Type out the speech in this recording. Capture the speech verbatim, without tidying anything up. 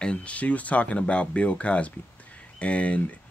And she was talking about Bill Cosby. And